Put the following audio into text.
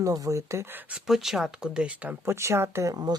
Відновити, спочатку десь там почати,